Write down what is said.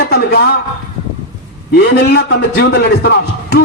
ತನಕ ಏನೆಲ್ಲ ತನ್ನ ಜೀವನದಲ್ಲಿ ನಡೆಸ್ತಾನೋ ಅಷ್ಟು.